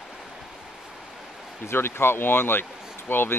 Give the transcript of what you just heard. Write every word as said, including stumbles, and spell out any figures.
He's already caught one like twelve inches.